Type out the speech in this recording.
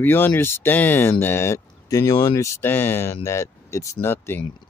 If you understand that, then you'll understand that it's nothing.